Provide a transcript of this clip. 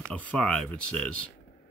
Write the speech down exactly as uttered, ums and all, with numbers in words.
of five, it says.